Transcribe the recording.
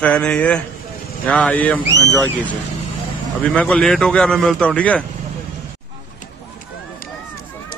Fan है ये, यहाँ आइए, एंजॉय कीजिए। अभी मेरे को लेट हो गया, मैं मिलता हूँ, ठीक है।